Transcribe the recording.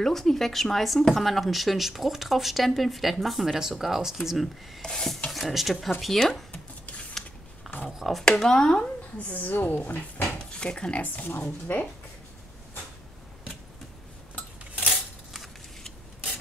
Bloß nicht wegschmeißen. Kann man noch einen schönen Spruch drauf stempeln. Vielleicht machen wir das sogar aus diesem Stück Papier. Auch aufbewahren. So, und der kann erstmal weg.